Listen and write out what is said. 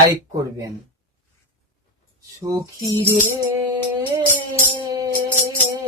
Like করবেন। সখী রে।